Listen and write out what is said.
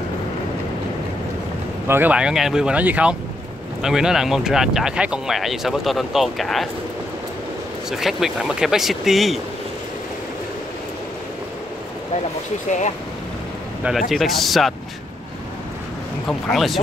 Và các bạn có nghe anh Huy vừa nói gì không? Anh Huy nói rằng Montreal chả khác con mẹ gì so với Toronto cả. Sự khác biệt là ở Quebec City. Đây là một siêu xe. Đây là chiếc Lexus. Cũng không hẳn là siêu.